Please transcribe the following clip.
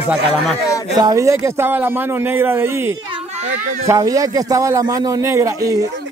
Saca la mano. Sabía que estaba la mano negra de allí. Sabía que estaba la mano negra y...